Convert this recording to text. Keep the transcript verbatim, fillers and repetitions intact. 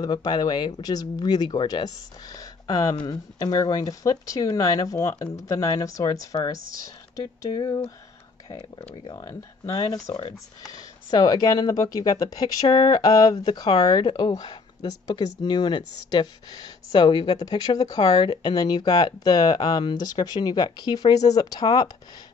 The book, by the way, which is really gorgeous. Um, and we're going to flip to nine of one, the Nine of Swords first. Do do. Okay, where are we going? Nine of Swords. So again, in the book, you've got the picture of the card. Oh, this book is new and it's stiff. So you've got the picture of the card, and then you've got the um, description. You've got key phrases up top.